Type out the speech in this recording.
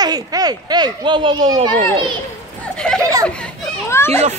Hey, hey, hey, whoa, whoa, whoa, whoa, whoa, whoa. He's a